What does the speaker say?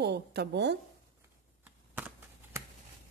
O, tá bom?